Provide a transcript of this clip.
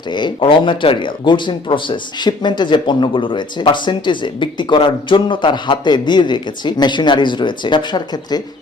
Raw material, goods in process, শিপমেন্টে যে পণ্যগুলো রয়েছে পার্সেন্টেজে বিক্রি করার জন্য তার হাতে দিয়ে রেখেছি, মেশিনারিজ রয়েছে। ব্যবসার ক্ষেত্রে।